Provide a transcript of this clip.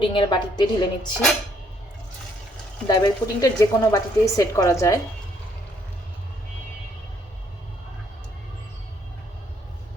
পুডিংয়ের বাটিতে ঢেলে নিচ্ছি। ডাবের পুডিংটা যে কোনো বাটিতেই সেট করা যায়।